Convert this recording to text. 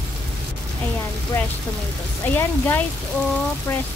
Ayan, fresh tomatoes. Ayan guys, oh, fresh.